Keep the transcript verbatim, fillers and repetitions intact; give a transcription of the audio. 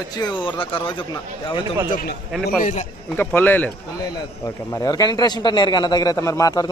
వచ్చి ఒక అరవై చెప్పిన, యాభై తొమ్మిది చెప్పిన. ఎన్ని పళ్ళు? ఇంకా పొల్లు వేయలేదు. ఓకే, మరి ఎవరికైనా ఇంట్రెస్ట్ ఉంటే నేరుగా అన్న దగ్గర అయితే మరి మాట్లాడుకుందాం.